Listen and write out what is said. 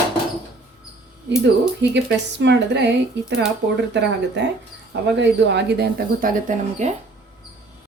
ಇದು ಹೀಗೆ ಪ್ರೆಸ್ ಮಾಡಿದ್ರೆ ಈ ಥರ ಪೌಡ್ರ್ ಥರ ಆಗುತ್ತೆ. ಆವಾಗ ಇದು ಆಗಿದೆ ಅಂತ ಗೊತ್ತಾಗುತ್ತೆ ನಮಗೆ.